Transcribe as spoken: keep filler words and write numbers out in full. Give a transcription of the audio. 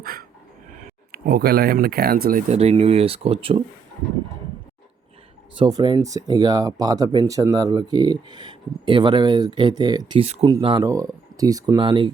ఒకవేళ ఏమైనా క్యాన్సిల్ అయితే రెన్యూ చేసుకోవచ్చు. సో ఫ్రెండ్స్, ఇక పాత పెన్షన్దారులకి ఎవరైతే తీసుకుంటున్నారో, తీసుకున్నా అని.